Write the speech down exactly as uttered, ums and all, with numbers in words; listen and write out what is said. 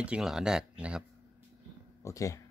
จริงเหรอแดดนะครับ โอเค